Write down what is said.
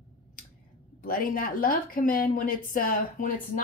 Letting that love come in when it's not.